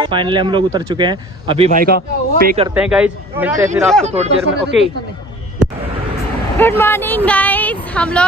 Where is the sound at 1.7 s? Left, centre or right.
Right.